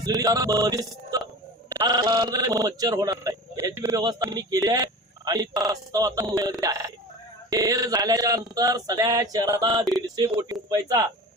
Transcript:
सगळी बंदिस्त, होणार नाही, मच्छर होणार नाही, याची व्यवस्था मी केली आहे आणि प्रस्ताव आता मुंबईमध्ये आहे. ते झाल्याच्या नंतर सगळ्या शहराला 150 कोटी रुपयाचा.